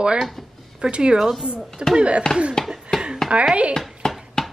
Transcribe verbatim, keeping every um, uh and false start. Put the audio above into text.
For two-year-olds to play with. All right.